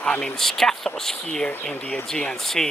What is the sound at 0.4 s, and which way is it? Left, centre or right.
Speech, centre.